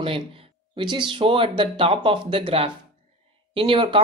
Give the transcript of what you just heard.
Which is shown at the top of the graph. In your